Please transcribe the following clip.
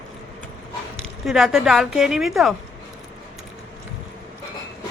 তুই রাতে ডাল খেয়ে নিবি তো?